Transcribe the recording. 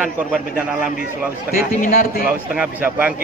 Korban bencana alam di Sulawesi Tengah. Teti Minarti. Sulawesi Tengah bisa bangkit.